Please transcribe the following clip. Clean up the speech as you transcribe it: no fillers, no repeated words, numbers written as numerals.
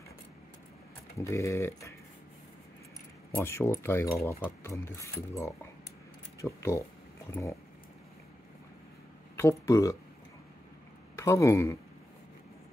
で、まあ正体は分かったんですが、ちょっとこのトップ、多分。